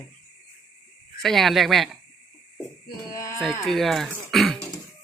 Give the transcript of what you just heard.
ใส่ยังอันแรกแม่ เกลือ ใส่เกลือ